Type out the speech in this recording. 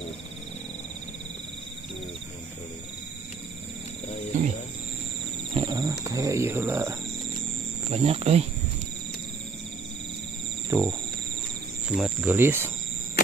Ini. Kayak ieu lah. Banyak euy. Tuh. Simeut geulis.